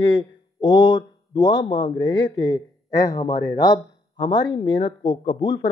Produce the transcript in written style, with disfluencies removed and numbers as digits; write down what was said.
और दुआ मांग रहे थे, ऐ हमारे रब, हमारी मेहनत को कबूल।